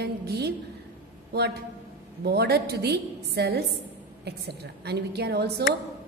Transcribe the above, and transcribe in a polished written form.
Can give what? Border to the cells, etc. And we can also